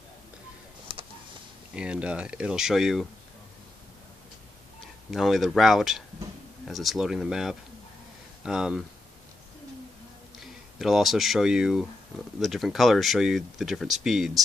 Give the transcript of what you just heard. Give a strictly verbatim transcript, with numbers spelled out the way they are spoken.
And uh, it'll show you not only the route as it's loading the map, um, it'll also show you the different colors, show you the different speeds.